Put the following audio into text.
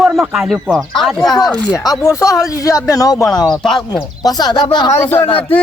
બોરમાં કાલ્યું પો. આ બોરસો હળજી છે, આ બે નવો બનાવો ભાગમાં 50,000. હળજો નથી.